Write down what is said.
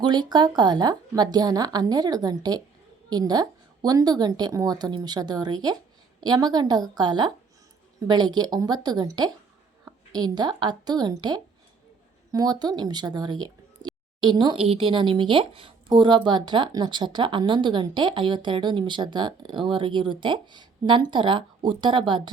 ಗುಳಿಕಾ ಕಾಲ ಮಧ್ಯಾಹ್ನ 12 ಗಂಟೆಯಿಂದ 1 ಗಂಟೆ 30 ನಿಮಿಷದವರೆಗೆ. ಯಮಗಂಡ ಕಾಲ ಬೆಳಗ್ಗೆ 9 ಗಂಟೆಯಿಂದ 10 ಗಂಟೆ 30 ನಿಮಿಷದವರೆಗೆ. ಇನ್ನು ಈ ದಿನ ನಿಮಗೆ ಪೂರ್ವಭಾದ್ರ ನಕ್ಷತ್ರ 11 ಗಂಟೆ 52 ನಿಮಿಷದವರೆಗಿರುತ್ತೆ. ನಂತರ ಉತ್ತರ ಭಾದ್ರ.